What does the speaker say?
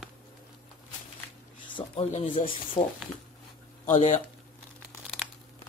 Deixa eu só organizar esse foco aqui. Olha aí.